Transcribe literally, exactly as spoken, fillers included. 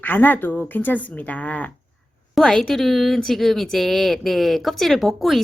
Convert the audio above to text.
않아도 괜찮습니다. 이 아이들은 지금 이제 네, 껍질을 벗고